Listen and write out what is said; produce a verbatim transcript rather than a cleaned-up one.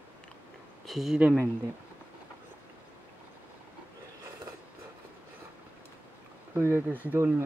縮れ麺で、それで非常に。